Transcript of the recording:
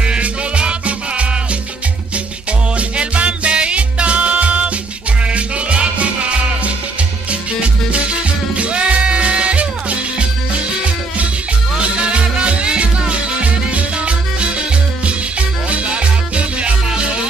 No da pa' más. Con el bambeíto. Pues no da pa' más.